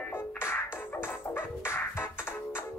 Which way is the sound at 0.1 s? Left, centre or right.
Left.